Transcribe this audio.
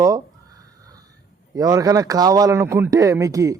ఎవరికైనా కావాలనుకుంటే మీకు.